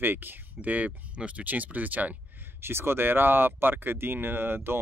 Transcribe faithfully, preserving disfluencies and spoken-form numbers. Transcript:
Vechi, de, nu știu, cincisprezece ani. Și Skoda era parcă din